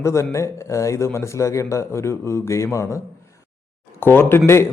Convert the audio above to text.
തന്നെ ഇത് മനസ്സിലാക്കേണ്ട ഒരു ഗെയിമാണ്. കോർട്ടിന്റെ